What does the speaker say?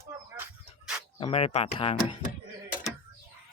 ยังไม่ได้ปาดทางเลย